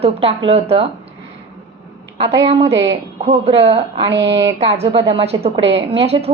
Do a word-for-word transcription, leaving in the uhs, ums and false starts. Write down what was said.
तूप टाकलं होतं. आता यामध्ये खोबरं आणि काजू बदामाचे तुकडे मी असे थो.